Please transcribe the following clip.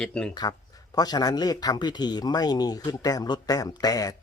71 ครับ เพราะฉะนั้นเลขทำพิธีไม่มีขึ้นแต้มลดแต้มแต่